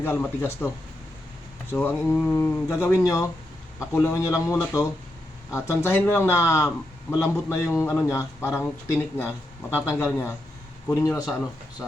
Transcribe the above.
Matigas to. So ang gagawin nyo, pakuluan nyo lang muna to. At tsansahin nyo lang na malambot na yung ano niya, parang tinik niya, matatanggal niya. Kunin nyo na sa ano, sa